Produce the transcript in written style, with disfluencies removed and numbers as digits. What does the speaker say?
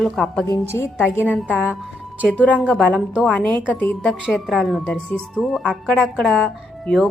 అప్పగించి తగినంత చతురంగ బలంతో అనేక తీర్థక్షేత్రాలను దర్శిస్తూ అక్కడక్కడ.